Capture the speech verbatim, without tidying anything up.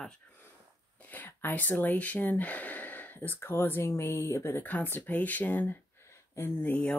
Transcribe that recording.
Isolation is causing me a bit of constipation in the